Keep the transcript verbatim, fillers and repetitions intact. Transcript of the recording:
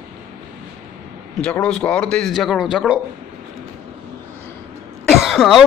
जकड़ो उसको और तेज जकड़ो, जकड़ो और।